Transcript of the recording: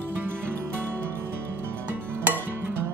(no speech)